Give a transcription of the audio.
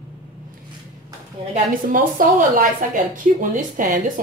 And I got me some more solar lights. I got a cute one this time. This